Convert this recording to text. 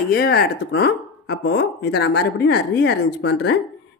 ஏ எடுத்துக்கிறோம். அப்போது இதை நான் மறுபடியும் ரீஅரேஞ்ச் பண்ணுறேன்.